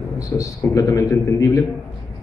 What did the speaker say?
Eso es completamente entendible.